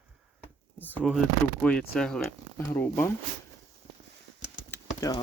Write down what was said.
З вуглетривкої цегли груба.